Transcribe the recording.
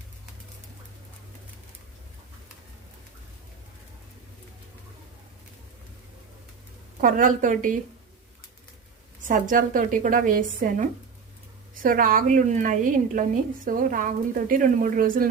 కొర్రలతోటి సజ్జలతోటి కూడా వేసాను. సో రాగులు ఉన్నాయి ఇంట్లోని. సో రాగులతోటి 2-3 రోజుల.